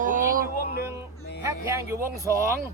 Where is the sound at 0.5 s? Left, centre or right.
Left.